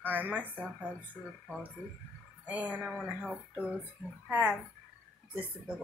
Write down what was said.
I myself have cerebral palsy, and I want to help those who have disabilities.